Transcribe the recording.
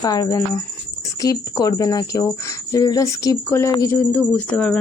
পারবে না, স্কিপ করবে না কেউ। ভিডিওটা স্কিপ করলে আর কিছু কিন্তু বুঝতে পারবে না।